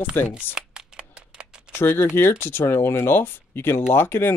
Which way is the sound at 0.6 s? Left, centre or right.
Centre.